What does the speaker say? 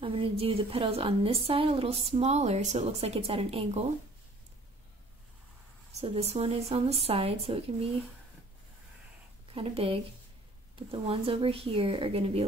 I'm going to do the petals on this side a little smaller so it looks like it's at an angle. So this one is on the side so it can be kind of big, but the ones over here are going to be a